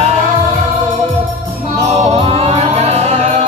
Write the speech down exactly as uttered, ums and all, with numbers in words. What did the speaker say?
Màu hoa.